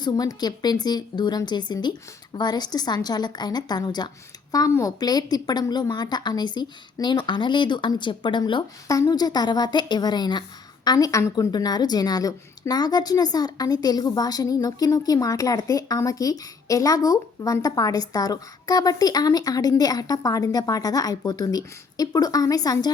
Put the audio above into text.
Suman captaincy దూరం చేసింది worst సంచాలక్ అయిన తనూజ. వామ్మో, ప్లేట్ తిప్పడంలో మాట అనేసి నేను అనలేదు అని చెప్పడంలో తనూజ తర్వాతే ఎవరైనా అని అనుకుంటున్నారు జనాలు. నాగార్జున సార్ అని తెలుగు భాషని నొక్కి నొక్కి మాట్లాడితే ఆమెకి ఎలాగూ వంత పాడేస్తారు కాబట్టి ఆమె ఆడిందే ఆట పాడిందే పాటగా అయిపోతుంది. ఇప్పుడు ఆమె.